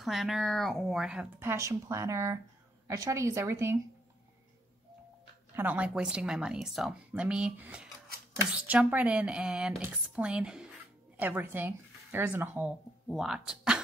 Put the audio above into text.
Planner, or I have the Passion Planner. I try to use everything. I don't like wasting my money. So let's jump right in and explain everything. There isn't a whole lot.